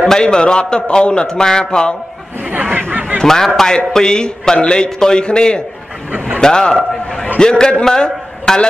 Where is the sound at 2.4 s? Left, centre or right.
Right.